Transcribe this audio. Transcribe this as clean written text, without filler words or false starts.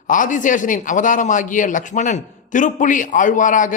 ஆதிசேஷனின் அவதாரமாகிய Lakshmanan திருப்புளி ஆழ்வாராக